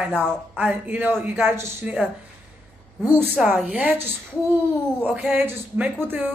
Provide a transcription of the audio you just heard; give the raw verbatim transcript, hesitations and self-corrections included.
Now. And you know, you guys just need to woosah, yeah, just woo, okay, just make wudu.